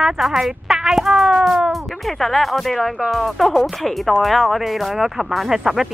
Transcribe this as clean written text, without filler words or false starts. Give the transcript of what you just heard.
就係大澳。咁其實呢，我哋兩個都好期待啦。我哋兩個琴晚係11點。